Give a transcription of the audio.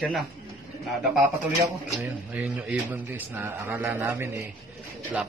Yan na. Nadapa patuloy ako. Ayun yung ibon guys na akala namin eh wala.